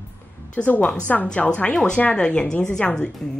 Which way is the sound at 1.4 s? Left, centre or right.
Left.